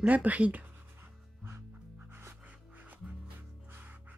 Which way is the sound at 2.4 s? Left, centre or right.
Right.